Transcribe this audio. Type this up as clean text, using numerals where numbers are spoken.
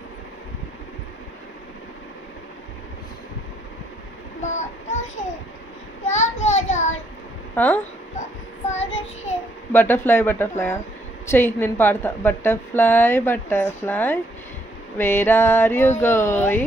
Butterfly butterfly చెయ్యి, నేను పాడతా. Butterfly butterfly where are you going?